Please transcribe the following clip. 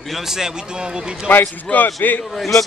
You know what I'm saying? We doing what we doing. Mike, what's good, B? You look.